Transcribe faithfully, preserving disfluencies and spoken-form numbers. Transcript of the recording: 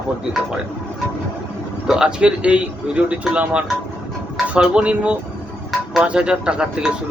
দিতে পারেন। তো আজকের এই ভিডিওটি ছিল আমার সর্বনিম্ন পাঁচ হাজার টাকার থেকে শুরু।